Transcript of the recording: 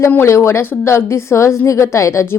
त्यामुळे वड्यासुद्धा अगदी सहज निघत आहेत.